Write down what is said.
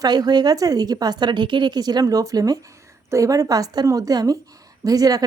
Fry হয়ে গেছে। এদিকে পাস্তাটা ঢেকে রেখেছিলাম লো ফ্লেমে। তো এবারে পাস্তার মধ্যে আমি ভেজে রাখা।